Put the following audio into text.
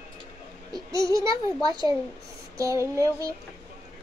Did you never watch a scary movie?